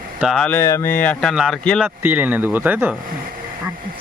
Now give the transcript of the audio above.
তাহলে আমি একটা নারকেল আর তেল এনে দেবো, তাই তো? আর কিছু।